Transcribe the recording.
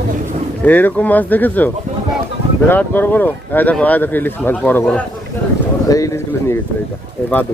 এইরকম মাছ দেখেছো? বিরাট বড় বড়। এই দেখো, এই দেখো ইলিশ মাছ বড় বড়। এই ইলিশগুলো নিয়ে গেছিল এইটা, এই বাদু।